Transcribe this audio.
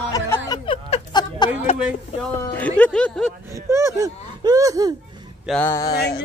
Quyên vô. Trời.